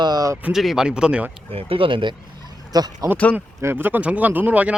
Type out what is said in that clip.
분진이 많이 묻었네요. 예, 긁어낸데. 자, 아무튼 예, 무조건 전구간 눈으로 확인.